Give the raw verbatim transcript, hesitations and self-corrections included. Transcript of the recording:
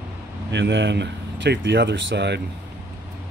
And then take the other side.